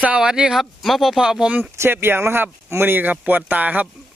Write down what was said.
สวัสดีครับ มาพบผมเชฟเอียงนะครับมื้อนี้ครับปวดตาครับ